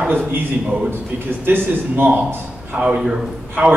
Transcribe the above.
With easy mode, because this is not how your power